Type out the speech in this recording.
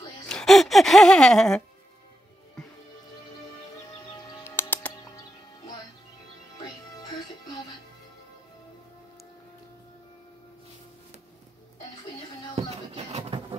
One brief, perfect moment. And if we never know love again.